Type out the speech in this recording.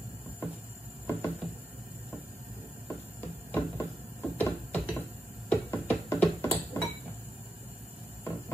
(no speech)